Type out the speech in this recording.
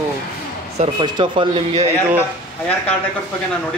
Sir, first of all ನಿಮಗೆ ಇದು IR car decors ಬಗ್ಗೆ ನಾನು.